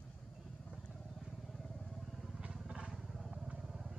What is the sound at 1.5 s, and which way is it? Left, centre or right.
Vehicle, centre.